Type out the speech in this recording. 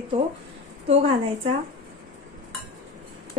तो घालायचा.